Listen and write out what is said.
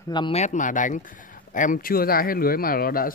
5 mét mà đánh em chưa ra hết lưới mà nó đã.